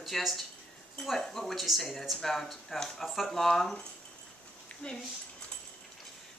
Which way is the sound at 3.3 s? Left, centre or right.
Centre.